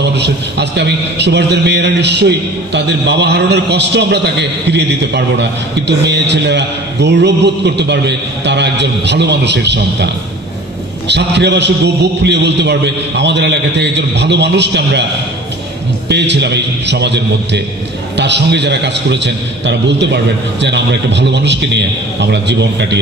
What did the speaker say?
মানুষের। আজকে আমি সুভাষদের মেয়েরা নিশ্চয়ই তাদের বাবা হারানোর কষ্ট আমরা তাকে ফিরিয়ে দিতে পারবো না, কিন্তু মেয়ে ছেলেরা গৌরববোধ করতে পারবে তারা একজন ভালো মানুষের সন্তান। সাতক্ষীরাবাসী বুক ফুলিয়ে বলতে পারবে আমাদের এলাকা থেকে একজন ভালো মানুষকে আমরা পেয়েছিলাম এই সমাজের মধ্যে। তার সঙ্গে যারা কাজ করেছেন তারা বলতে পারবেন যেন আমরা একটা ভালো মানুষকে নিয়ে আমরা জীবন কাটিয়ে।